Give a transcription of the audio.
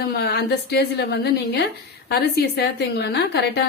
அந்த ஸ்டேஜ்ல வந்து நீங்க அரிசியை சேர்த்தீங்களன்னா கரெக்டா.